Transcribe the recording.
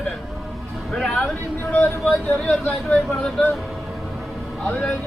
ഇപ്പൊ രാവിലെ ഇന്ത്യയുടെ ഒരു പോയി ചെറിയൊരു സൈറ്റ് പോയി പറഞ്ഞിട്ട് അത് കഴിഞ്ഞ്.